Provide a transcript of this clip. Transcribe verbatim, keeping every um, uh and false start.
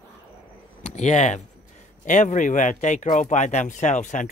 Yeah, everywhere they grow by themselves, and.